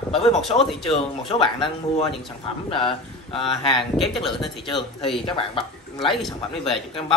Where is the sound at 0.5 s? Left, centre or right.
Centre.